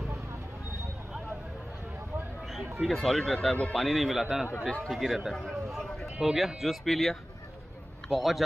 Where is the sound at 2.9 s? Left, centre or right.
Centre.